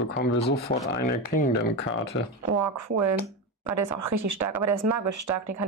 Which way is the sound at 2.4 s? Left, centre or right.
Right.